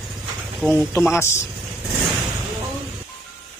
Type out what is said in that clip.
Kung tumaas.